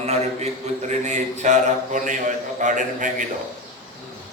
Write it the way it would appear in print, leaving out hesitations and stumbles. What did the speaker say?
રૂપી કૂતરીની ઈચ્છા રાખો નહીં હોય તો કાઢીને ફેંકી દો.